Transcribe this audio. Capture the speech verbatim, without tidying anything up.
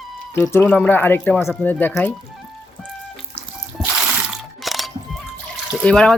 তো চলুন আমরা আরেকটা মাছ আপনাদের দেখাই। তো এবার আমাদের।